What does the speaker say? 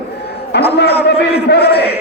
আল্লাহ নবীর পরে।